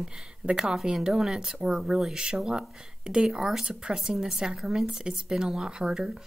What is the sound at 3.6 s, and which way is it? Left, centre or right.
Speech, centre.